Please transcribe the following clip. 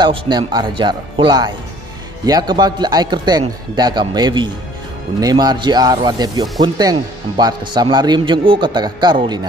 Usnem arjar hulai. Ya kebakil ai kerteng daga Mevi. Neymar JR wadep yo kunteng bat ke samlarim jeng u kata Carolina.